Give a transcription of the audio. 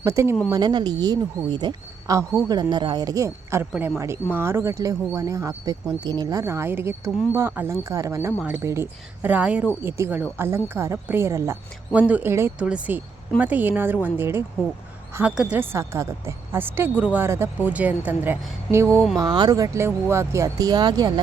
ಮತ್ತು ನಿಮ್ಮ ಮನೆಯಲ್ಲಿ ಏನು ಹೂವಿದೆ ಆ ಹೂಗಳನ್ನು ರಾಯರಿಗೆ ಅರ್ಪಣೆ ಮಾಡಿ. ಮಾರುಗಟ್ಟಲೆ ಹೂವನ್ನೇ ಹಾಕಬೇಕು ಅಂತೇನಿಲ್ಲ. ರಾಯರಿಗೆ ತುಂಬ ಅಲಂಕಾರವನ್ನು ಮಾಡಬೇಡಿ. ರಾಯರು ಯತಿಗಳು, ಅಲಂಕಾರ ಪ್ರಿಯರಲ್ಲ. ಒಂದು ಎಳೆ ತುಳಸಿ ಮತ್ತು ಏನಾದರೂ ಒಂದು ಎಳೆ ಹೂ ಹಾಕಿದ್ರೆ ಸಾಕಾಗುತ್ತೆ ಅಷ್ಟೇ. ಗುರುವಾರದ ಪೂಜೆ ಅಂತಂದರೆ ನೀವು ಮಾರುಗಟ್ಟಲೆ ಹೂವು ಹಾಕಿ ಅತಿಯಾಗಿ.